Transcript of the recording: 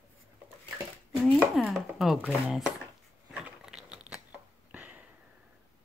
Yeah. Oh, goodness.